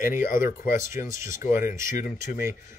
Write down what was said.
Any other questions, just go ahead and shoot them to me.